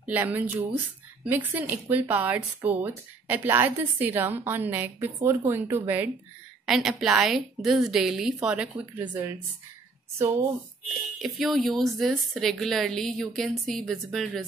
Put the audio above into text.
lemon juice. Mix in equal parts both. Apply the serum on neck before going to bed and apply this daily for a quick results. So if you use this regularly, you can see visible results.